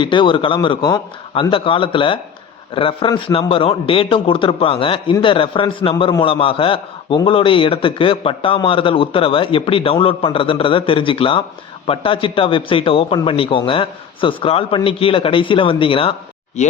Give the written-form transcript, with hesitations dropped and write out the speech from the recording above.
ஒரு களம் இருக்கும். அந்த காலத்தில் ரெஃபரன்ஸ் நம்பரும் டேட்டும் கொடுத்துருப்பாங்க. இந்த ரெஃபரன்ஸ் நம்பர் மூலமாக உங்களுடைய இடத்துக்கு பட்டா மாறுதல் உத்தரவை எப்படி டவுன்லோட் பண்ணுறதுன்றதை தெரிஞ்சுக்கலாம். பட்டா சிட்டா வெப்சைட்டை ஓப்பன் பண்ணிக்கோங்க. ஸோ ஸ்க்ரால் பண்ணி கீழே கடைசியில் வந்தீங்கன்னா.